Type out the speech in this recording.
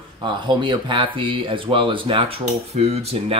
homeopathy, as well as natural foods and